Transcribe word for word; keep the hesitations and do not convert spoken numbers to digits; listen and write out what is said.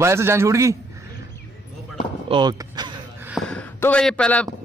बाहर से जान छूट गई। ओके, तो भाई ये पहला।